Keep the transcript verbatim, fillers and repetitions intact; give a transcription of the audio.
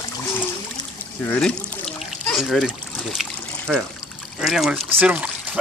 You ready? You ready? Okay. Here. Ready? I'm gonna sit him.